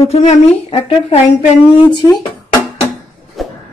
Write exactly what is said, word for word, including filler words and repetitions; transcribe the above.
প্রথমে আমি একটা ফ্রাইং প্যান নিয়েছি।